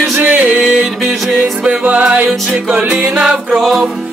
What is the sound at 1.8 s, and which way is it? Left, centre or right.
Music, right.